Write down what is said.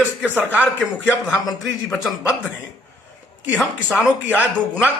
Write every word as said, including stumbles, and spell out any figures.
देश के सरकार के मुखिया प्रधानमंत्री जी वचनबद्ध हैं कि हम किसानों की आय दो गुना।